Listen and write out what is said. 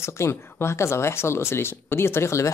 القيمة، وهكذا، وهيحصل oscillation. ودي الطريقة اللي.